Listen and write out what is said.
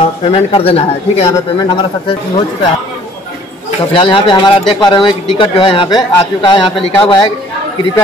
Payment कर देना है, ठीक है। यहाँ पे पेमेंट हमारा सक्सेसफुल हो चुका है। तो फिलहाल यहाँ पे हमारा देख पा रहे होंगे कि टिकट जो है यहाँ पे आ चुका है। यहाँ पे लिखा हुआ है कृपया।